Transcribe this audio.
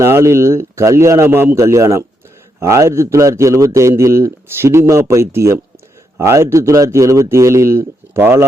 4இல் கல்யாணமாம் கல்யாணம், 1975இல் சினிமா பைத்தியம், 1977இல் பாலா.